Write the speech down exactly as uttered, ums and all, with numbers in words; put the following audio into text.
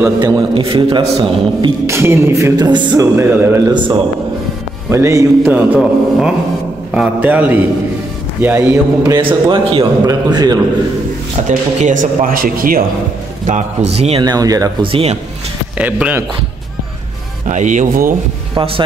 Ela tem uma infiltração, uma pequena infiltração, né, galera? Olha só. Olha aí o tanto, ó, ó, até ali. E aí eu comprei essa cor aqui, ó, branco gelo. Até porque essa parte aqui, ó, da cozinha, né, onde era a cozinha, é branco. Aí eu vou passar.